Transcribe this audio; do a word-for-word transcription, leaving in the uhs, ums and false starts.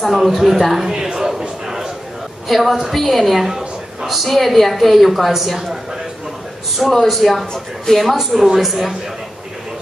Sanonut mitään. He ovat pieniä, sieviä keijukaisia, suloisia, hieman surullisia.